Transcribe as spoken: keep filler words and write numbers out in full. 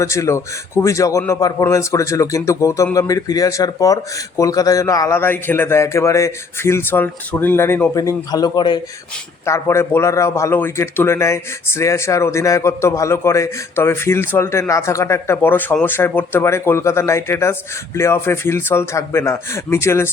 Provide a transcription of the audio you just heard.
করেছিল, খুবই জঘন্য পারফরমেন্স করেছিল। কিন্তু গৌতম গম্ভীর ফিরে আসার পর কলকাতা যেন আলাদাই খেলে দেয় একেবারে। Phil Salt, Sunil Narine opening ভালো করে, তারপরে বোলাররাও ভালো উইকেট তুলে নেয়, শ্রেয়াস আয়ার অধিনায়কত্ব ভালো করে। তবে ফিল সল্টের না থাকাটা একটা বড় সমস্যায় পড়তে পারে Kolkata night Riders. Play অফে Phil Salt থাকবে না, মিচেল।